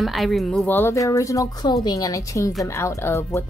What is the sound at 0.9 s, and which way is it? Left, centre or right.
A woman's voice, left.